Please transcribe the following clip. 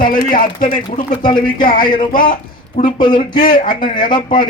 தலைவி அத்தனை குடும்ப தலைவிக்கு 1000 ரூபாய் கொடுப்பதற்கு அண்ணன் எடப்பாடி.